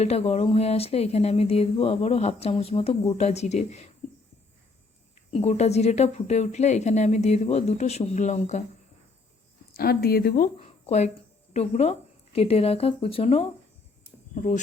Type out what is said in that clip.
তেলটা গরম হয়ে আসলে এখানে আমি দিয়ে দেবো আবারও হাফ চামচ মতো গোটা জিরে। গোটা জিরেটা ফুটে উঠলে এখানে আমি দিয়ে দেবো দুটো শুকনো লঙ্কা, আর দিয়ে দেবো কয়েক টুকরো কেটে রাখা কুচনো রসুন।